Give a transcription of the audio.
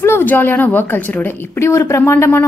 இவ்வளவு ஜாலியான ஒர்க் கல்ச்சரோட இப்படி ஒரு பிரம்மாண்டமான